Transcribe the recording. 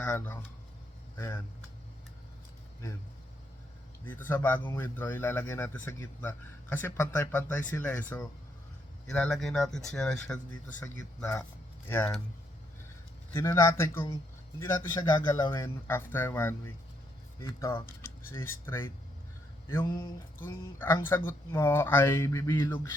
Ano. Ayan. Ayan. Dito sa bagong withdraw, ilalagay natin sa gitna. Kasi pantay-pantay sila eh. So, ilalagay natin siya dito sa gitna. Ayan. Tingnan natin kung hindi natin siya gagalawin after one week. Dito, si straight. Yung kung ang sagot mo ay bibilog.